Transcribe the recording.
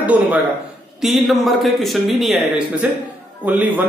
2 number का, 3 number के question भी नहीं आएगा इसमें से, ओनली 1।